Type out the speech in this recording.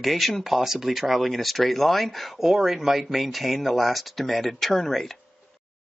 Possibly traveling in a straight line, or it might maintain the last demanded turn rate.